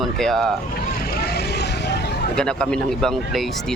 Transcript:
Kaya naghanap kami ng ibang place dito.